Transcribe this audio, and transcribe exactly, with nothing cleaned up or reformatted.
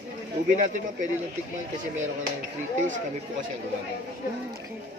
Ube natin, ma'am, pwede niyong tikman kasi meron ka ng free taste. Kami po kasi ang gumagawa. Ah, okay.